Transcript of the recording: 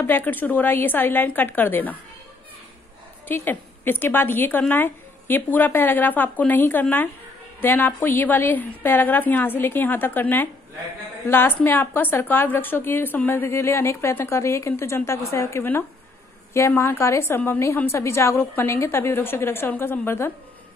Bracket शुरू हो रहा है, ये सारी लाइन कट कर देना, ठीक है। इसके बाद ये करना है, ये पूरा पैराग्राफ आपको नहीं करना है। Then आपको ये वाले पैराग्राफ यहाँ से लेके यहाँ तक करना है। लास्ट में आपका सरकार वृक्षों की संवर्धन के लिए अनेक प्रयत्न कर रही है, किंतु जनता के सहयोग के बिना यह महान कार्य संभव नहीं। हम सभी जागरूक बनेंगे तभी वृक्षों की रक्षा उनका संवर्धन।